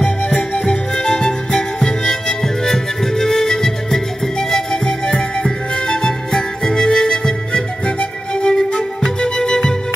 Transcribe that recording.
(no speech)